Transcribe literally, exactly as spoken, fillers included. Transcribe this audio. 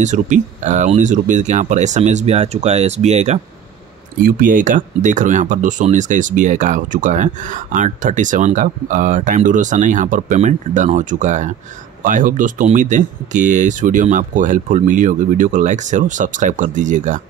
रुपी उन्नीस रुपीज़ के यहाँ पर S M S भी आ चुका है S B I का, U P I का। देख रहे हो यहाँ पर दो सौ उन्नीस का S B I का हो चुका है। आठ थर्टी सेवन का टाइम ड्यूरेशन है, यहाँ पर पेमेंट डन हो चुका है। I hope दोस्तों, उम्मीद है कि इस वीडियो में आपको हेल्पफुल मिली होगी। वीडियो को लाइक, शेयर और सब्सक्राइब कर दीजिएगा।